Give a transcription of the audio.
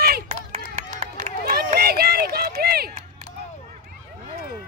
Go three, Daddy, go three! No.